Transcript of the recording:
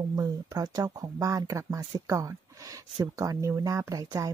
งมือเพราะเจ้าของบ้านกลับมาเสียก่อน ศิวกรนิ้วหน้าแปลกใจ